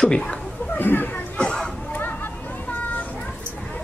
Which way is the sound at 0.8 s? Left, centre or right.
Left.